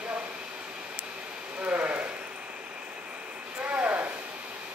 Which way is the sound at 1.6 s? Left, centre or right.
Right.